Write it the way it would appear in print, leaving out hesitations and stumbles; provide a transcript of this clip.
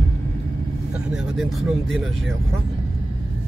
إحنا غادي ندخلوا المدينة جهة أخرى.